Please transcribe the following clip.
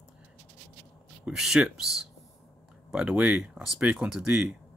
With ships. By the way, I spake unto thee.